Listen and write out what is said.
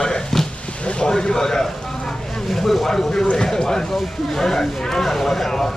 你大尾这无食，会玩我这位。